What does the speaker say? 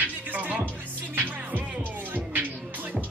Uh-huh.